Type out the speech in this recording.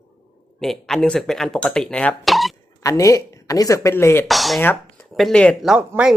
นี่อันนึงสึกเป็นอันปกตินะครับ อันนี้สึกเป็น raid นะครับ เป็น raid แล้วแม่ง